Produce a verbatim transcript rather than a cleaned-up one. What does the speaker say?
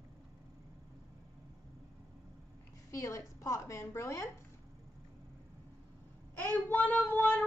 Felix Potvin Brilliance. A one of one.